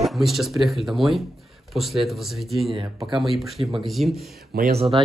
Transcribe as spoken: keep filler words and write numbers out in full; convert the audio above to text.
Мы сейчас приехали домой после этого заведения. Пока мои пошли в магазин, моя задача...